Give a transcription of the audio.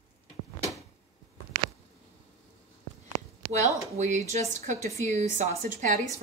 Well, we just cooked a few sausage patties.